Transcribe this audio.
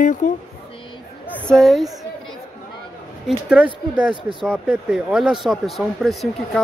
5, 6 e 3 por 10, pessoal, APP. Olha só, pessoal, um precinho que cabe.